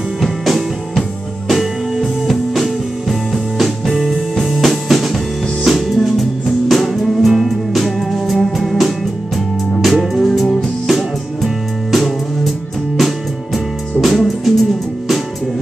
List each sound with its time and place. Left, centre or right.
0.2 s music: centre